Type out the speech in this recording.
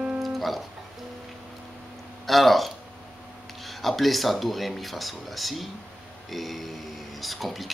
Voilà. Alors, appelez ça do, ré, mi, fa, sol, la, si, et se compliquer.